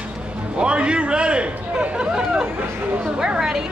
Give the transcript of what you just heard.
Are you ready? We're ready.